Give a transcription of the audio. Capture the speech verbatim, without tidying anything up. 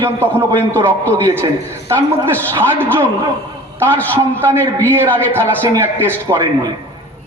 জন তখনও পর্যন্ত রক্ত দিয়েছেন, তার মধ্যে ষাট জন তার সন্তানের বিয়ের আগে থ্যালাসেমিয়ার টেস্ট করেননি।